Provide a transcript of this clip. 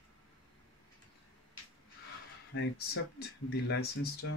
I accept the license term.